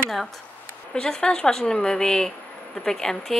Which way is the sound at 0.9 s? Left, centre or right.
Centre.